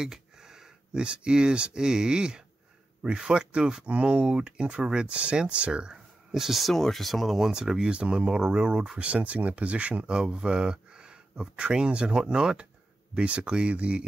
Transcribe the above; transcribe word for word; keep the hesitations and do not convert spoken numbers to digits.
This is a reflective mode infrared sensor. This is similar to some of the ones that I've used on my model railroad for sensing the position of, uh, of trains and whatnot. Basically, the